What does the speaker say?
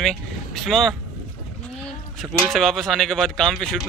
Bisma school से वापस आने के बाद काम पे शुरू।